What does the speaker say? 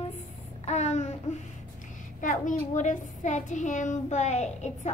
That we would have said to him, but it's